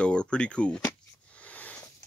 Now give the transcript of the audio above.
Are pretty cool.